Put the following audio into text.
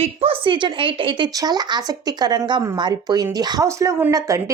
Big boss season 8 అయితే చాలా ఆసక్తికరంగా మారిపోయింది. హౌస్లో ఉన్న.